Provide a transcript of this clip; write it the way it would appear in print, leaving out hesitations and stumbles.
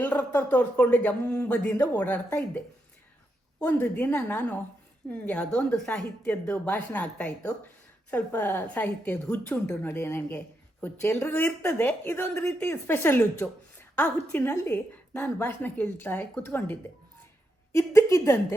ಎಲ್ಲರ ಹತ್ರ ತೋರಿಸ್ಕೊಂಡು ಜಂಬದಿಂದ ಓಡಾಡ್ತಾ ಇದ್ದೆ. ಒಂದು ದಿನ ನಾನು ಯಾವುದೋ ಒಂದು ಸಾಹಿತ್ಯದ್ದು ಭಾಷಣ ಆಗ್ತಾಯಿತ್ತು. ಸ್ವಲ್ಪ ಸಾಹಿತ್ಯದ ಹುಚ್ಚುಂಟು ನೋಡಿ ನನಗೆ. ಹುಚ್ಚು ಎಲ್ರಿಗೂ ಇರ್ತದೆ, ಇದೊಂದು ರೀತಿ ಸ್ಪೆಷಲ್ ಹುಚ್ಚು. ಆ ಹುಚ್ಚಿನಲ್ಲಿ ನಾನು ಭಾಷಣ ಕೇಳ್ತಾ ಕೂತ್ಕೊಂಡಿದ್ದೆ. ಇದ್ದಕ್ಕಿದ್ದಂತೆ.